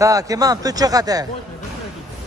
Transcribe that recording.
Так, имам, ту чӣ қадар?